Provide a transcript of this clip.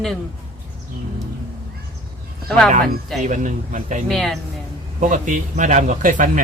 1 แต่ว่ามั่นใจ ตีวันหนึ่งมั่นใจหนึ่ง แม่นแม่น ปกติมาดามก็เคยฝันแม่น